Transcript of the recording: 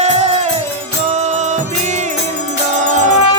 Govinda.